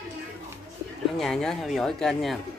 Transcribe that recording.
Cả nhà nhớ theo dõi kênh nha.